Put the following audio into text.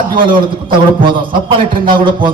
RTO அலுவலகத்துக்கு கொடுத்தா கூட போதும், சப் கலெக்டர் இருந்தா கூட போதும்.